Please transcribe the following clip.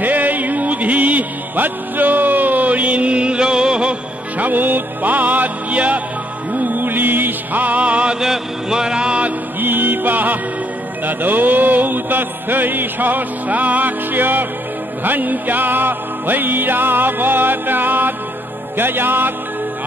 युधि वज्रो इन्द्रो समुत्पाद्य कूलिषाद मराधीपः ददौ तस्यै सहस्राक्ष्य घण्टा वैरावतात् गजात्।